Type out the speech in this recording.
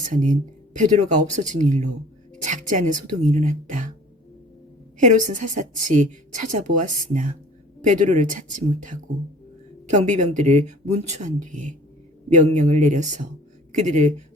에서는 베드로가 없어진 일로 작지 않은 소동이 일어났다. 헤롯은 사사치 찾아보았으나 베드로를 찾지 못하고 경비병들을 문초한 뒤에 명령을 내려서 그들을